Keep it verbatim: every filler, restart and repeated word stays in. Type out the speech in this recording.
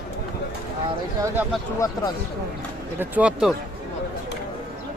আর এটা হলো আপনার চুয়াত্তর হাজার টাকা। এটা চুয়াত্তর।